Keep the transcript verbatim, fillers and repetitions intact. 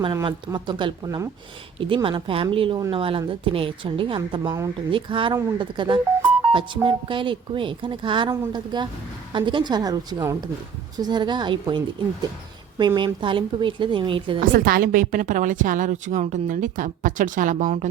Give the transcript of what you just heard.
మనం మొత్తం కలుపుకున్నాము. ఇది మన ఫ్యామిలీలో ఉన్న వాళ్ళందరూ తినేయచ్చండి, అంత బాగుంటుంది. కారం ఉండదు కదా, పచ్చిమిరపకాయలు ఎక్కువే కానీ కారం ఉండదుగా, అందుకని చాలా రుచిగా ఉంటుంది. చూసారుగా, అయిపోయింది ఇంతే. మేమేం తాలింపు వేయట్లేదు, ఏం వేయట్లేదు. అసలు తాలింపు వేయకపోయినా పర్వాలేదు, చాలా రుచిగా ఉంటుందండి. పచ్చడి చాలా బాగుంటుంది.